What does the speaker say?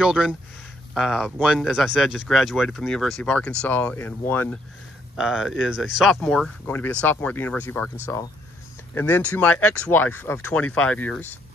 Children. One, as I said, just graduated from the University of Arkansas, and one is a sophomore, going to be a sophomore at the University of Arkansas. And then to my ex-wife of 25 years.